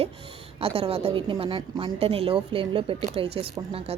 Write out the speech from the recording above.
ఆ తర్వాత వీటిని మన మంటని లో ఫ్లేమ్లో పెట్టి ఫ్రై చేసుకుంటున్నాం కదా.